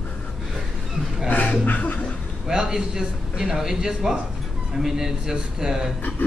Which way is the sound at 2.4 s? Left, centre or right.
Centre.